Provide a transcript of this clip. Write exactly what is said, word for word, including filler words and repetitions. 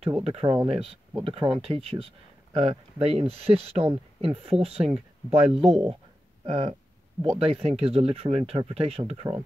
to what the Quran is, what the Quran teaches. Uh, they insist on enforcing by law uh, what they think is the literal interpretation of the Quran.